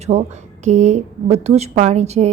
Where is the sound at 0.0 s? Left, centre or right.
Right.